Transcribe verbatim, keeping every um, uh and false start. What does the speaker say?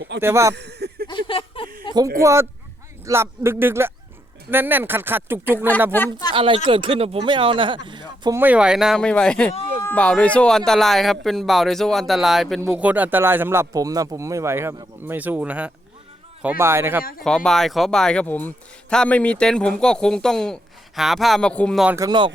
แต่ว่า ผมกลัว หลับดึกๆแล้ว แน่นๆขัดๆจุกๆเนี่ยนะผมอะไรเกิดขึ้นนะผมไม่เอานะ ผมไม่ไหวนะไม่ไหว บ่าวโดยโซ่อันตรายครับ เป็นบ่าวโดยโซ่อันตราย เป็นบุคคลอันตรายสำหรับผมนะผมไม่ไหวครับ ไม่สู้นะฮะ ขอบายนะครับ ขอบายขอบายครับผม ถ้าไม่มีเต็นท์ผมก็คงต้องหาผ้ามาคลุมนอนข้างนอก